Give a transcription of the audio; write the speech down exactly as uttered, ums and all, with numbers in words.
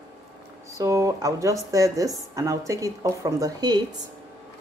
So I'll just stir this and I'll take it off from the heat.